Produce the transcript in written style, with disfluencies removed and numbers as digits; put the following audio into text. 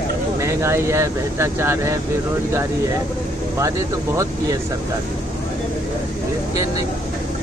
महंगाई है, भ्रष्टाचार है, बेरोजगारी है, वादे तो बहुत किए सरकार ने, लेकिन।